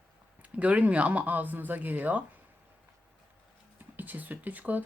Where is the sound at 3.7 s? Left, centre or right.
Right.